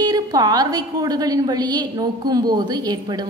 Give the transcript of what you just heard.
பார்வை கோடுகளின் வழியே நோக்கும்போது ஏற்படும்.